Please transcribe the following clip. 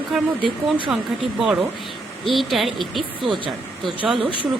সংখ্যার মধ্যে কোন সংখ্যাটি বড়, এইটার একটি ফ্লোচার্ট। তো চলো শুরু।